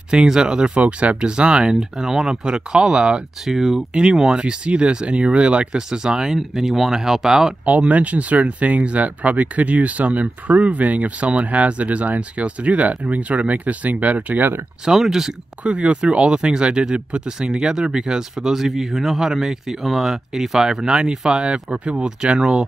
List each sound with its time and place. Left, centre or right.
0.1 s speech: centre
7.6 s speech: right
14.9 s speech: centre
15.6 s speech: centre